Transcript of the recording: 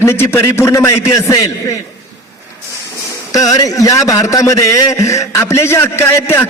घटनेची परिपूर्ण माहिती असेल तर या भारतामध्ये आपले जे हक्क आहेत ते.